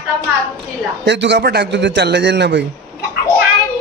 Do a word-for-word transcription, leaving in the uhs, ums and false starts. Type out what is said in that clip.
मारू तिला. हे तू का पण टाकतो ते चालला जाईल ना बाई.